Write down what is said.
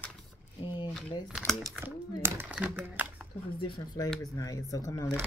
And let's get to it. Two bags. Because it's different flavors now. So come on, let's.